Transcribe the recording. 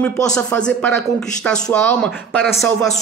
Possa fazer para conquistar sua alma, para salvar.